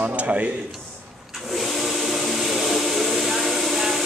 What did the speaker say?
On tight.